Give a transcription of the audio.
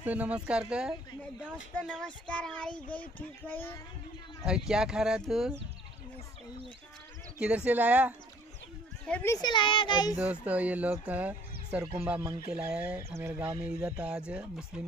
तो नमस्कार कर। दोस्तों नमस्कार, हमारी गई ठीक हुई। और क्या खा रहा तू? सही है। किधर से लाया? हेबली से लाया गाइस। दोस्तों, ये लोग सरकुम्बा मंग के लाया है। हमारे गांव में इधर था आज मुस्लिम।